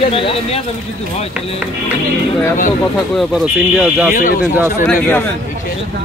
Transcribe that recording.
এত কথা কয়ে পারো, ইন্ডিয়া যা আছে, এনে যা আছে, ওনে যা আছে।